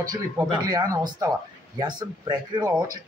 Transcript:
Pobegli, Ana ostala. Ja sam prekrila oči.